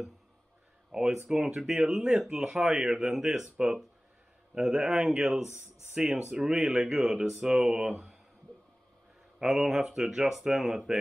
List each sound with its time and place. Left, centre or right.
0.9 s speech: centre
4.9 s speech: right
9.4 s speech: centre